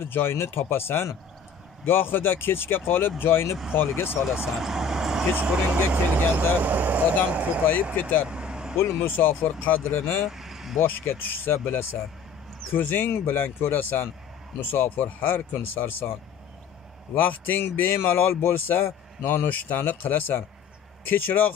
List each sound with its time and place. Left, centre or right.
0.0 s speech: left
4.5 s vehicle: centre
5.3 s speech: right
5.9 s speech: right
7.9 s speech: left
8.3 s vehicle: centre
9.2 s speech: left
9.9 s speech: left
10.3 s vehicle: centre
10.8 s speech: left
17.1 s speech: left
19.2 s speech: left